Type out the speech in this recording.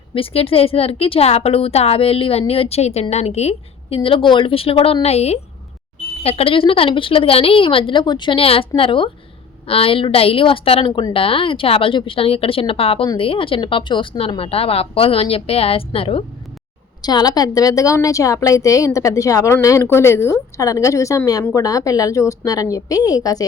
Biscuits వేసేసరికి చేపలు, తాబేళ్ళు ఇవన్నీ వచ్చాయి తినడానికి. ఇందులో గోల్డ్ ఫిష్లు కూడా ఉన్నాయి. ఎక్కడ చూసినా కనిపించలేదు కానీ మధ్యలో కూర్చొని వేస్తున్నారు. వీళ్ళు డైలీ వస్తారనుకుంటా చేపలు చూపించడానికి. ఇక్కడ చిన్న పాప ఉంది, ఆ చిన్న పాప చూస్తుంది అనమాట. ఆ పాప కోసం అని చెప్పి వేస్తున్నారు. చాలా పెద్ద పెద్దగా ఉన్నాయి చేపలు అయితే. ఇంత పెద్ద చేపలు ఉన్నాయి అనుకోలేదు. సడన్గా చూసాం మేము కూడా, పిల్లలు చూస్తున్నారని చెప్పి కాసేపు.